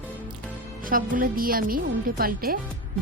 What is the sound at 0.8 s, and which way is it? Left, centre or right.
A woman's voice, right.